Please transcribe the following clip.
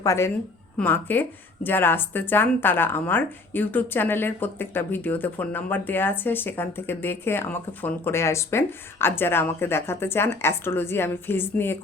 পারেন মাকে। যারা আসতে চান তারা আমার ইউটিউব চ্যানেলের প্রত্যেকটা ভিডিওতে ফোন নাম্বার দেওয়া আছে, সেখান থেকে দেখে আমাকে ফোন করে আসবেন। আর যারা আমাকে দেখাতে চান, অ্যাস্ট্রোলজি আমি ফিজ নিয়ে।